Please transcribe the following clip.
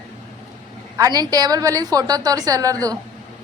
ನಿನ್ನ ಟೇಬಲ್ ಬಲ್ಲಿ ಫೋಟೋ ತೋರ್ಸು ಎಲ್ಲರದು.